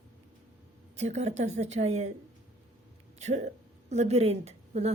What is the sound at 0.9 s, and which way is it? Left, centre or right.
Speech, right.